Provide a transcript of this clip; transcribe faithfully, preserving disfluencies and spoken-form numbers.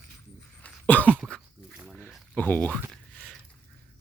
นี่ประมาณนี้ โอ้โห